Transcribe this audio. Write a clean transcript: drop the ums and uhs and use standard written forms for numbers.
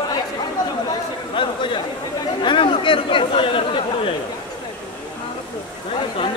Ma'am रुके रुके।